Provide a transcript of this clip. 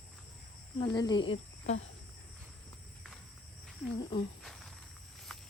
Maliliit pa. Oo.